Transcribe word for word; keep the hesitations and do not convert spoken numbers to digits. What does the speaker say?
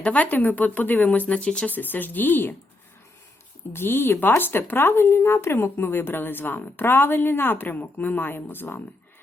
Давайте ми подивимось на ці часи. Це ж дії. Дії, бачите, правильний напрямок ми вибрали з вами. Правильний напрямок ми маємо з вами.